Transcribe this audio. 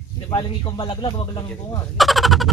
Di baling ikaw malaglag, wag lang yung bunga.